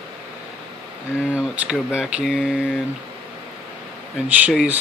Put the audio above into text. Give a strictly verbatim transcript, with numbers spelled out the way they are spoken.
And let's go back in and show you.